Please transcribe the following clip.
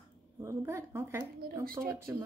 A little bit? Okay. A little Don't pull it too much.